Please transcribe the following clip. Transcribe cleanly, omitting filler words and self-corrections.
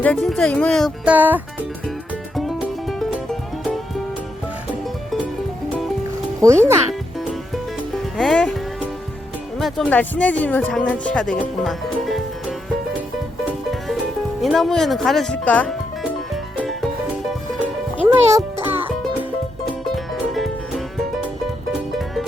이제 진짜 이모야 없다. 보이나? 에, 이마 좀 날씬해지면 장난쳐야 되겠구만. 이 나무에는 가려질까? 이마에 없다.